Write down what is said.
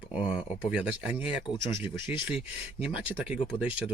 opowiadać, a nie jako uciążliwość. Jeśli nie macie takiego podejścia do